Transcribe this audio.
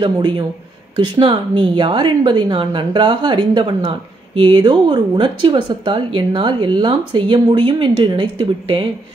முடியும்? கிருஷ்ணா, நீ யார் என்பதை நான் நன்றாக அறிந்தவன். நான் ஏதோ ஒரு உணர்ச்சி வசத்தால் என்னால் எல்லாம் செய்ய முடியும் என்று நினைத்து விட்டேன்.